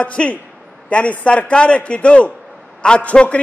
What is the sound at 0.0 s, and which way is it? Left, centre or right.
A man's voice, left.